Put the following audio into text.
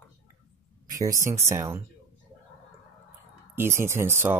Piercing sound. Easy to install.